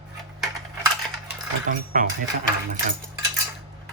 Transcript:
ก็ต้องเป่าให้สะอาดนะครับ